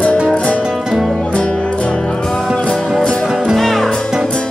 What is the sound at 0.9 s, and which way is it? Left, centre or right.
Music, centre.